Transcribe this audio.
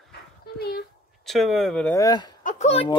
Come here. Two over there. I caught.